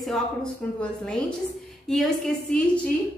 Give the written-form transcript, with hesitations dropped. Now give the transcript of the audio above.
Esse óculos com duas lentes e eu esqueci de